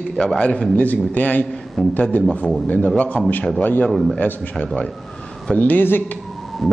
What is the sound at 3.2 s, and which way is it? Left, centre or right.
Speech, centre.